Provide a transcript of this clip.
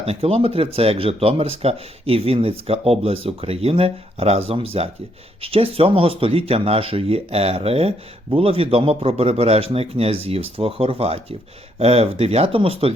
Кілометрів, це як Житомирська і Вінницька область України разом взяті. Ще з 7 століття нашої ери було відомо про прибережне князівство хорватів. В 9 столітті.